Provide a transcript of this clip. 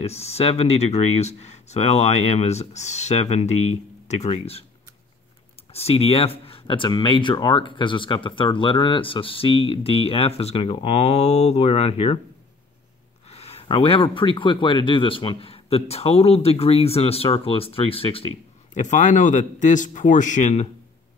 Is 70 degrees, so LIM is 70 degrees. CDF, that's a major arc because it's got the third letter in it, so CDF is going to go all the way around here. All right, we have a pretty quick way to do this one. The total degrees in a circle is 360. If I know that this portion